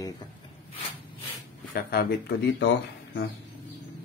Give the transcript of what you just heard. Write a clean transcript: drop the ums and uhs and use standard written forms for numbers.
Ikakabit ko dito, no?